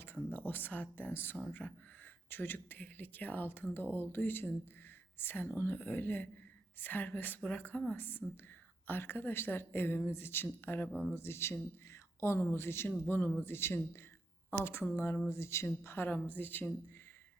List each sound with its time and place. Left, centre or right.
0.3 s a woman's voice: left
1.6 s speech: centre
2.3 s a woman's voice: left
11.1 s a woman's voice: left
16.0 s a woman's voice: left